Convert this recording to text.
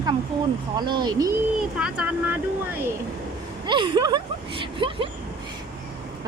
คำคูณขอเลย นี่พระอาจารย์มาด้วย